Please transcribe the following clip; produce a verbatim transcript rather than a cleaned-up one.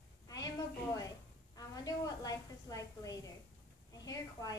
I am a boy. I wonder what life is like later. I hear quiet.